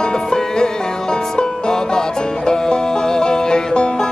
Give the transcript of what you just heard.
The fields of Athenry.